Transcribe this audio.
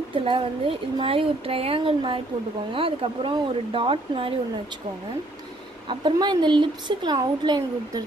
இதில் வந்து இது மாதிரி ஒரு ட்ரையாங்கிள் மாதிரி போட்டுக்கோங்க. அதுக்கப்புறம் ஒரு டாட் மாதிரி ஒன்று வச்சுக்கோங்க. அப்புறமா இந்த லிப்ஸுக்கு நான் அவுட்லைன் கொடுத்துருக்கேன்.